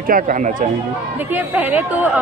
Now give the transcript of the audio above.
क्या कहना चाहेंगे? देखिए, पहले तो